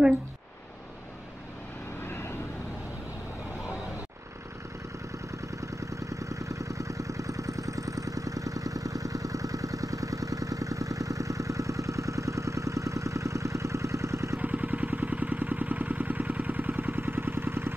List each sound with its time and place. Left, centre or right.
2.0 s vehicle: left
5.1 s vehicle: right
14.4 s vehicle: right